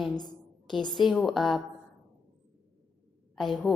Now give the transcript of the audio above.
Friends, कैसे हो आप? I hope.